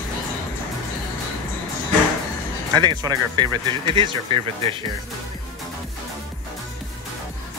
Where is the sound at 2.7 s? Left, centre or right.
Centre.